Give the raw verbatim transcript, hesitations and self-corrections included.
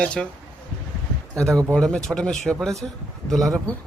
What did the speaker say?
আছো। এই দেখো, বড় মেয়ে ছোটো মেয়ে শুয়ে পড়েছে দোলার ওপর।